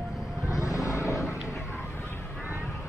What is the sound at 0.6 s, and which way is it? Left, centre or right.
Vehicle, left.